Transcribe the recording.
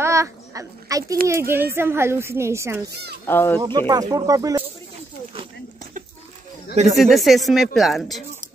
I think you're getting some hallucinations. Okay. Passport copy. This is the sesame plant.